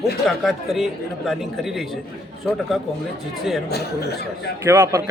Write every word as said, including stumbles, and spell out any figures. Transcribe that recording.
ખૂબ તાકાત કરી અને પ્લાનિંગ કરી રહી છે. સો ટકા કોંગ્રેસ જીતશે એનો મને પૂરો વિશ્વાસ છે. કેવા પ્રકાર?